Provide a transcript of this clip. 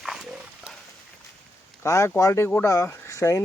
కాయ క్వాలిటీ కూడా షైన్.